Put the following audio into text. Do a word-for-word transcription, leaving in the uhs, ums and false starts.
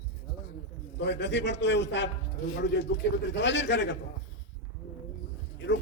તો એ નથી પડતું એવું સ્થાન મળવું જોઈએ. મુખ્યમંત્રી થવા જોઈએ ને ખરેખર તો. એનું.